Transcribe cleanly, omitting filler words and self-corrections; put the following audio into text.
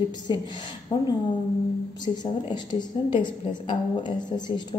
Trypsin କ'ଣ 6 hour extinction takes place. ଆଉ as the cyst.